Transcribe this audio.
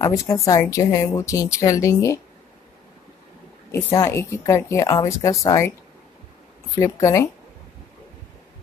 अब इसका साइड जो है वो चेंज कर देंगे। इस तरह एक एक करके आप इसका साइड फ्लिप करें।